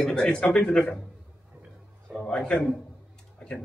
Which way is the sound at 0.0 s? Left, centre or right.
Centre.